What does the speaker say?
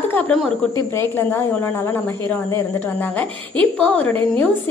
அதுக்கப்புறம் ஒரு குட்டி பிரேக்ல இருந்தா இவ்வளோ நாளாக நம்ம ஹீரோ வந்து இருந்துட்டு வந்தாங்க. இப்போ அவருடைய நியூ